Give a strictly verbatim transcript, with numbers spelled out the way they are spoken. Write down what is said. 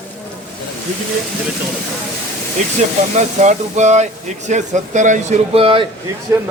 एकशे पन्नास साठ रुपये, एकशे सत्तर ऐंशी रुपये, एकशे.